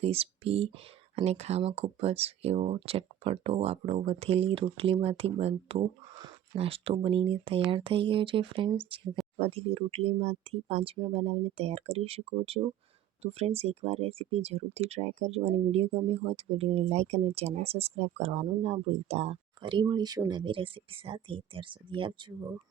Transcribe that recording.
Crispy અને ખાવામાં ખૂબ જ એવો ચટપટો આપણો વધેલી રોટલીમાંથી બનતો નાસ્તો બનીને તૈયાર થઈ ગયો છે ફ્રેન્ડ્સ. વધેલી રોટલીમાંથી 5 મિનિટ બનાવીને તૈયાર કરી શકો છો. તો ફ્રેન્ડ્સ, એકવાર રેસીપી જરૂરથી ટ્રાય કરજો અને વિડીયો ગમ્યો હોય તો વિડીયોને લાઇક અને ચેનલ સબસ્ક્રાઈબ કરવાનું ના ભૂલતા. ફરી મળીશું નવી રેસીપી સાથે, ત્યાર સુધી આવજો.